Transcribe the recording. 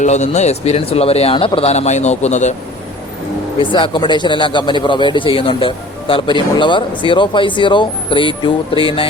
നിന്ന് എക്സ്പീരിയൻസ് ഉള്ളവരെയാണ് പ്രധാനമായും നോക്കുന്നത്. വിസ, അക്കോമഡേഷൻ എല്ലാം കമ്പനി പ്രൊവൈഡ് ചെയ്യുന്നുണ്ട്. താല്പര്യമുള്ളവർ 0503239.